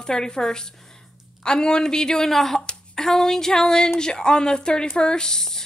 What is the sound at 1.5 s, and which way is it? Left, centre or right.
Speech, centre.